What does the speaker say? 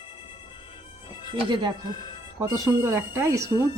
এই যে দেখো কত সুন্দর একটা স্মুথ।